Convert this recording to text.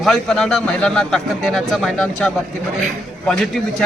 प्रभावीपणानं महिलांना ताकद देण्याचा, महिलांच्या बाबतीमध्ये पॉझिटिव्ह विचार.